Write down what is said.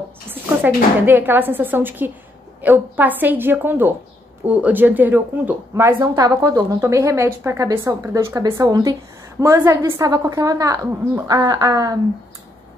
Vocês conseguem me entender? Aquela sensação de que eu passei dia com dor, o dia anterior com dor, mas não tava com a dor, não tomei remédio pra cabeça, pra dor de cabeça ontem, mas ainda estava com aquela.